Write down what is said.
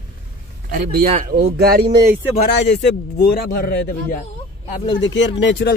अरे भैया वो गाड़ी में ऐसे भरा है जैसे बोरा भर रहे थे भैया। आप लोग देखिए नेचुरल।